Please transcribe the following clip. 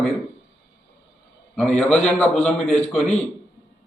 మీరు? మన ఎర్ర జెండా భుజం మీద వేసుకొని.